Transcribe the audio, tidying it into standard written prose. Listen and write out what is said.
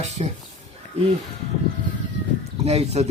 І нею це.